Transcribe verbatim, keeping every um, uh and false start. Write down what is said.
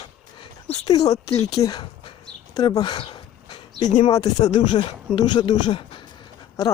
Встигла, тільки треба підніматися дуже, дуже, дуже.